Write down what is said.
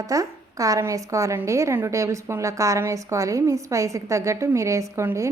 తర్వాత కారం వేసుకోవాలండి. 2 టేబుల్ స్పూన్ల కారం వేసుకోవాలి. మీ స్పైసీకి తగ్గట్టు మీరు వేసుకోండి.